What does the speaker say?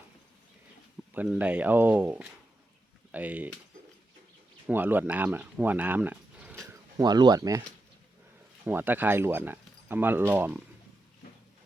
เพิ่นได้เอา ไอ้ ฮั้วลวดหนามน่ะ ฮั้วหนามน่ะ ฮั้วลวดแหม ฮั้วตาข่ายลวดน่ะ เอามาล้อม